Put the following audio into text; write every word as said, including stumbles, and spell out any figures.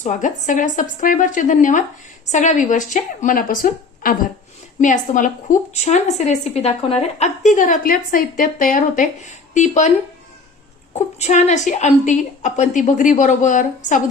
स्वागत. सगळ्या सबस्क्रायबरचे धन्यवाद, सगळ्या व्ह्युअर्सचे मनापासून आभार. मी आज तुम्हाला खूप छान अशी रेसिपी दाखवणार आहे. अगदी घरातल्याच साहित्यात तयार होते, ती पण खूप छान अशी आमटी. आपण ती भगरी बरोबर, साबुदाणा.